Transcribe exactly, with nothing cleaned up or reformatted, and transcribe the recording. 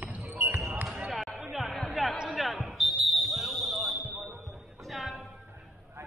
換人，換人，換人。換人。